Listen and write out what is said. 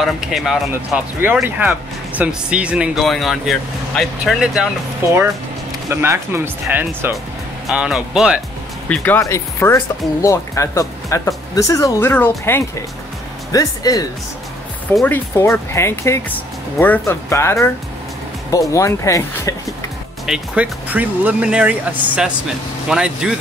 Bottom came out on the top. So we already have some seasoning going on here. I turned it down to 4. The maximum is 10, so I don't know. But we've got a first look at the, this is a literal pancake. This is 44 pancakes worth of batter, but one pancake. A quick preliminary assessment. When I do